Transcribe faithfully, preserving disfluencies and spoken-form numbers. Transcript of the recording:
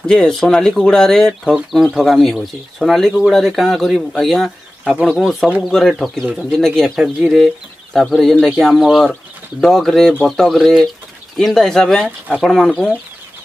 ଯେ ସୋନାଲି କୁକୁଡ଼ାରେ ଠକାମି ହେଉଛି। ସୋନାଲି କୁକୁଡ଼ାରେ କାଣା କରି ଆଜ୍ଞା ଆପଣଙ୍କୁ ସବୁ କୁକୁଡ଼ାରେ ଠକି ଦଉଛନ୍, ଯେନ୍ଟାକି ଏଫ୍ ଏଫ୍ ଜିରେ, ତାପରେ ଯେନ୍ଟାକି ଆମର୍ ଡଗ୍ରେ, ବତକରେ, ଏନ୍ତା ହିସାବେ ଆପଣମାନଙ୍କୁ।